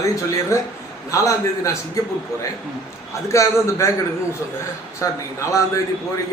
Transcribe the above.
அதையும் சொல்லிடுறேன். 4ஆம் தேதி நான் சிங்கப்பூர் போகிறேன். அதுக்காக தான் இந்த பேக் எடுக்கணும்னு சொன்னேன். சார் நீங்கள் 4ஆம் தேதி போகிறீங்க.